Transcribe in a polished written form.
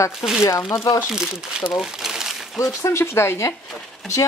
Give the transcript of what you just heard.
Tak, to wzięłam. No 2,80 kosztował. Bo czasami się przydaje, nie? Wzięłam.